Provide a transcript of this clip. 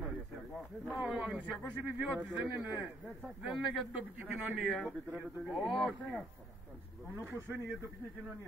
Μα ο Αγνησιακός είναι ιδιώτης, δεν είναι για την τοπική κοινωνία. Όχι. Ο νούκος είναι για την τοπική κοινωνία.